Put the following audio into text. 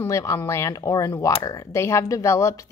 Live on land or in water. They have developed